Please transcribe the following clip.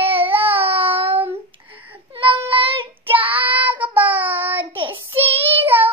Lam nang cha ka ban te si lo.